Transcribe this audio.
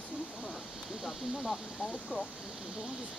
Pas encore.